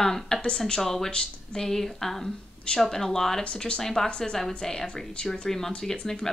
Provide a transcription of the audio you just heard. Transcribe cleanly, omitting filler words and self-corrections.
Episencial, which they show up in a lot of Citrusland boxes. I would say every 2 or 3 months we get something from